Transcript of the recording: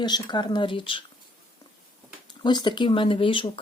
Шикарна річ. Ось такий в мене вийшов.